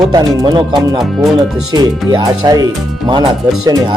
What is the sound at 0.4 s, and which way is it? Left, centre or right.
Speech, centre.